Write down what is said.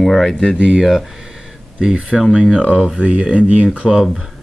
Where I did the filming of the Indian Club.